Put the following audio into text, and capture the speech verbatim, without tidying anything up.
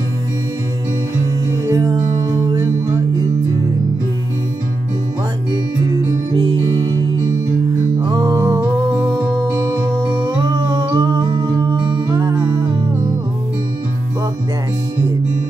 Oh, it's what you do to me. It's what you do to me. Oh, fuck that shit.